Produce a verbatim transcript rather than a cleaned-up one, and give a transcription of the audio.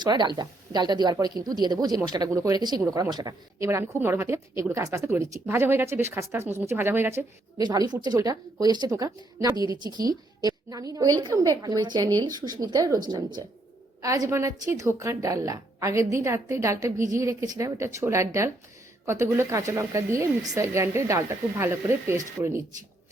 করা ডালটা ডালটা দেওয়ার পরে কিন্তু দিয়ে দেবো যে মশলাটা গুঁড়ো করে রেখেছি, সেই গুঁড়ো করা মশলাটা। এবার আমি খুব নরম হাতে এগুলোকে আস্তে আস্তে তুলে নিচ্ছি। ভাজা হয়ে গেছে, বেশ খাস্তা মুচমুচে ভাজা হয়ে গেছে, বেশ ভালোই ফুটছে ঝোলটা, হয়ে এসছে ধোকা। না দিয়ে দিচ্ছি ঘি। Welcome back to my channel সুস্মিতার রোজনামচা। আজ বানাচ্ছি ধোকার ডালনা। আগের দিন রাত্রে ডালটা ভিজিয়ে রেখেছিলাম, এটা ছোলার ডাল। কতগুলো কাঁচা লঙ্কা দিয়ে মিক্সার গ্রাইন্ডারে ডালটা খুব ভালো করে পেস্ট করে নিচ্ছি।